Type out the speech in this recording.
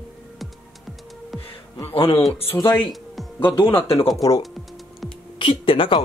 素材がどうなってんのか、これ、切って中を